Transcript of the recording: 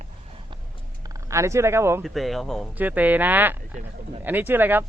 อันนี้ชื่ออะไรครับผม พี่เตครับผม ชื่อเตนะฮะ อันนี้ชื่ออะไรครับ